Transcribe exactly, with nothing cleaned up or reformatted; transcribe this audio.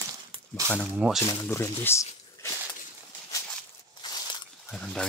Baka nangunguha sila ng durian guys. Ay, ang dami.